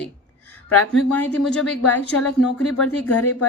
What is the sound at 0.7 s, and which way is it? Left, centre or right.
Speech, left.